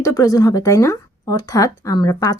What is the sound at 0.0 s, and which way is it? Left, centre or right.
Speech, centre.